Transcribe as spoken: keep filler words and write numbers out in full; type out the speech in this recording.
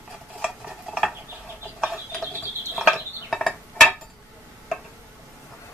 (no speech)